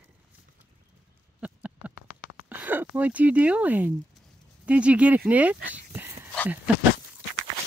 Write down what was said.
What you doing? Did you get an itch?